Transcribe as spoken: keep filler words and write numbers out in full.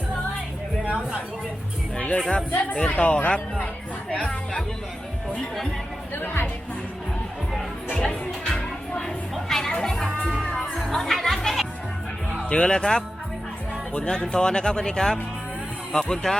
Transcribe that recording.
เรื่อยๆครับ เดินต่อครับ เจอแล้วครับ คุณยาสุนทรนะครับวันนี้ครับ ขอบคุณครับ